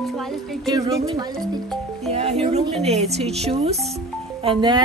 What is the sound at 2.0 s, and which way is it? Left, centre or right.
Music, right.